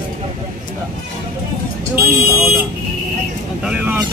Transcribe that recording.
தலையெல்லாம்.